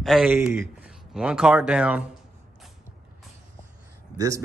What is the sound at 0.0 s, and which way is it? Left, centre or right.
Speech, centre.